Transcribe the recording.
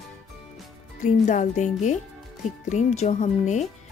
Cream डाल देंगे, thick cream जो हमने।